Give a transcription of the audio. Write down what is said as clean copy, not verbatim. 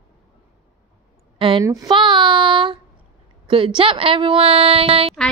And 4. Good job, everyone.